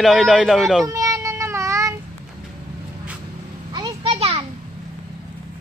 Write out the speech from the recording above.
Hello, hello, hello, hello. Dumihan na naman. Alis ka dyan.